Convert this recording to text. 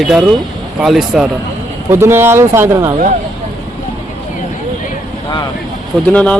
Litre పాలు ఇస్తారు. పొద్దున 4, సాయంత్రం 4. పొద్దున 4.